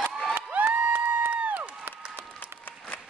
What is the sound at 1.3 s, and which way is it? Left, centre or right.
Crowd, right.